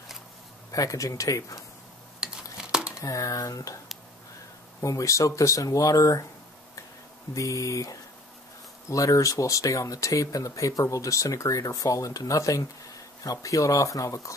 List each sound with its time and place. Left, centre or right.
0.7 s speech: left
2.1 s a sound: centre
3.0 s speech: left
4.8 s speech: left
7.3 s speech: left